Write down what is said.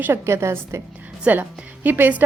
शक्यता असते. चला, ही पेस्ट.